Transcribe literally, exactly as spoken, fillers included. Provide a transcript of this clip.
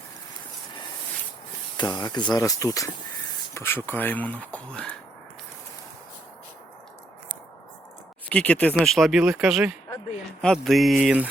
Так, зараз тут пошукаємо навколо. Скільки ти знайшла білих, кажи? Один. Один.